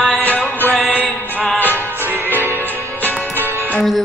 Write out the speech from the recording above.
Away my tears. I really